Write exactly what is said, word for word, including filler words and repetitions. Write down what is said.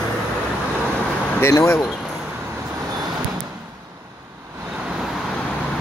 De nuevo.